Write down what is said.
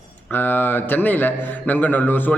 சென்னையில் நங்கநல்லூர்,